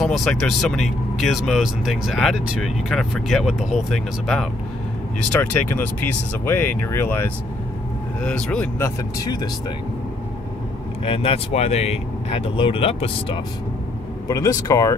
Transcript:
Almost like there's so many gizmos and things added to it, you kind of forget what the whole thing is about. You start taking those pieces away and you realize there's really nothing to this thing. And that's why they had to load it up with stuff. But in this car,